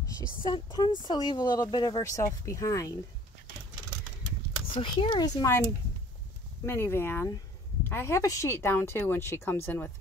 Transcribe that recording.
She tends to leave a little bit of herself behind. So here is my minivan. I have a sheet down too when she comes in with